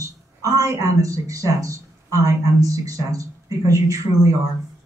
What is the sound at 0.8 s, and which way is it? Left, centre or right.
Speech, right.